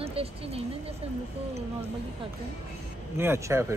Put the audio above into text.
Tasty नहीं ना जैसे हम लोग को नॉर्मली खाते हैं। नहीं अच्छा है फिर।